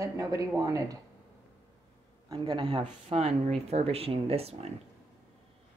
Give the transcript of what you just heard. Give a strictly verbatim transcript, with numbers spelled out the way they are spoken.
That nobody wanted. I'm gonna have fun refurbishing this one.